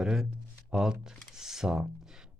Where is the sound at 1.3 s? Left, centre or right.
Centre.